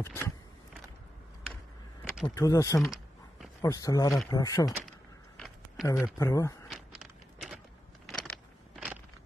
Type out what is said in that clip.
Od tuda sam od stolara prošao, evo je prvo.